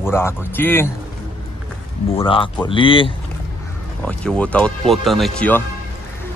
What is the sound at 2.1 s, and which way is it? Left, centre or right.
Speech, centre.